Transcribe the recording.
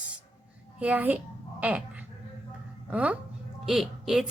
हे आहे ॲ, ए.